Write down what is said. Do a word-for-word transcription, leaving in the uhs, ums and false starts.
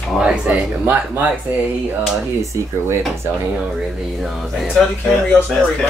Mike said Mike Mike said he uh he a secret weapon, so he don't really, you know what I'm saying. Hey, tell the camera your story,